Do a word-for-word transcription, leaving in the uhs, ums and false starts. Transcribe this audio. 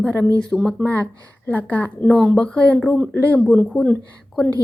บารมีสูงมากๆ แล้วก็น้องบ่เคยรุมลืมบุญคุณคนที่